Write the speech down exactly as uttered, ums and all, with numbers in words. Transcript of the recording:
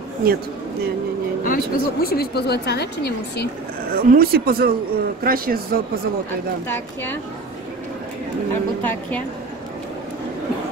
Ні, ні, ні, ні. A ma być pozło- musi być pozłacane, czy nie musi? Мусі позол... краще з позолотою, да. Takie. Albo takie.